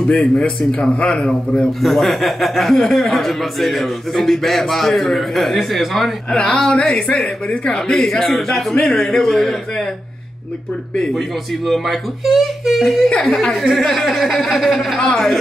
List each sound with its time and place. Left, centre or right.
0.1 s speech: left
1.8 s a man's voice: centre
6.3 s a woman's voice: centre
8.7 s a woman's voice: centre
9.0 s a woman's voice: centre
11.1 s a man's voice: centre
15.0 s a woman's voice: centre